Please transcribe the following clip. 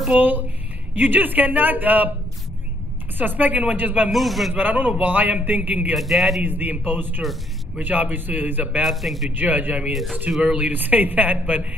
You just cannot suspect anyone just by movements, but I don't know why I'm thinking Daddy's the imposter, which obviously is a bad thing to judge. I mean, it's too early to say that, but